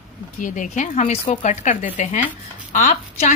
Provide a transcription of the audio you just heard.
ये देखें, हम इसको कट कर देते हैं। आप चाहें।